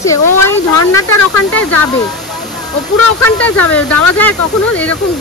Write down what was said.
ও ওই ঝর্ণাটার ওখানটায় যাবে, ও পুরো ওখানটায় যাবে। যাওয়া যায় কখনো এরকম?